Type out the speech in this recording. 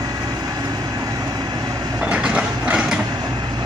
(no speech)